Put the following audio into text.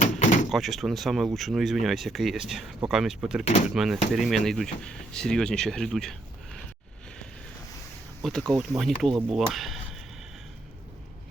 Качество не самое лучше, ну извиняюсь, яке є. Поки місць потерпіть, тут в мене переміни йдуть серйозніші, грядуть. Отака от магнітола була.